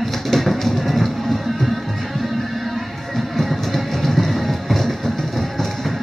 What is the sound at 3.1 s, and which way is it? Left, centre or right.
Music, centre.